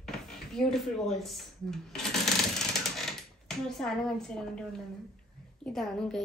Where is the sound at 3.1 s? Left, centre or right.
Centre.